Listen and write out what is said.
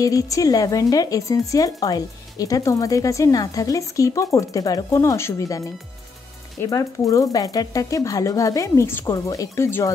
দিয়ে দিচ্ছি lavender essential oil. এটা তোমাদের কাছে না থাকলে স্কিপও করতে পারো, কোনো অসুবিধা নেই। এবার পুরো ব্যাটারটাকে ভালোভাবে মিক্সড করব। একটু জল।